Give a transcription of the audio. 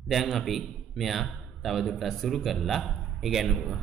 දැන් අපි මෙයා තවදුරටත් සුළු කරලා, ඒ කියන්නේ.